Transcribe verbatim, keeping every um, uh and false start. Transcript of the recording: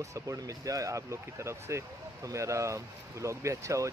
Support मिल जाए आप लोग की तरफ से तो मेरा ब्लॉग भी अच्छा हो।